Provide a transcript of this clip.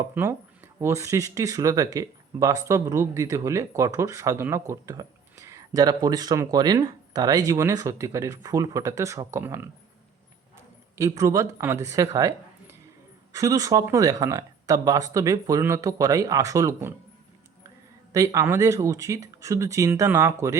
স্বপ্ন ও সৃষ্টিশীলতাকে বাস্তব রূপ দিতে হলে কঠোর সাধনা করতে হয়। যারা পরিশ্রম করেন, তারাই জীবনে সত্যিকারের ফুল ফোটাতে সক্ষম হন। এই প্রবাদ আমাদের শেখায়, শুধু স্বপ্ন দেখা নয়, তা বাস্তবে পরিণত করাই আসল গুণ। তাই আমাদের উচিত শুধু চিন্তা না করে।